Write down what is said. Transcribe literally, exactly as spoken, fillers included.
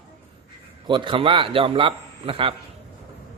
กดคำว่ายอมรับนะครับ